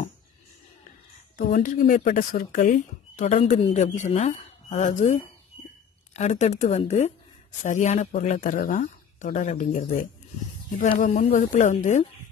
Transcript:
இப்போ ஒன்றிற்கு மேற்பட்ட சொற்கள் தொடர்ந்து நின்று அப்படின்னு சொன்னால், அதாவது அடுத்தடுத்து வந்து சரியான பொருளை தர்றதுதான் தொடர் அப்படிங்கிறது. இப்போ நம்ம முன் வகுப்பில் வந்து